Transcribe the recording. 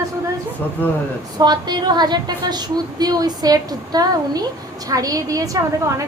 সুদ হয়েছে? 17,000। 17,000 টাকার সুদ দিয়ে ওই সেটটা উনি ছাড়িয়ে দিয়েছে আমাদেরকে। অনেক।